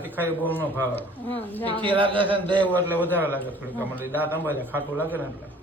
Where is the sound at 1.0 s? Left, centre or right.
Centre.